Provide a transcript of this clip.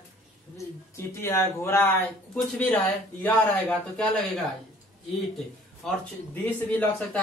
चींटी है, घोड़ा है, कुछ भी रहे, यह रहेगा तो क्या लगेगा? ईट। और दिस भी लग सकता।